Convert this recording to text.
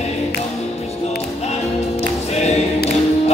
On the crystal night, sing.